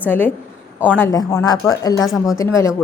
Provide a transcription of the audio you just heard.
വെച്ചാൽ ഓണല്ലേ, ഓണം അപ്പോൾ എല്ലാ സംഭവത്തിനും വില കൂടും.